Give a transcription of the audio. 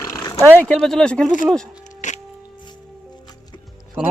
এই খেলবে চলে এসো, খেলবে চলে এসো। শোনো।